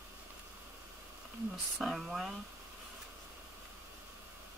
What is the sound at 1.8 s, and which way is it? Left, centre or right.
Speech, centre.